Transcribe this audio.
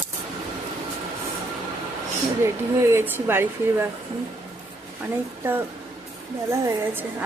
Ready হয়ে গেছি, বাড়ি ফিরবো এখন। অনেকটা বেলা হয়ে গেছে।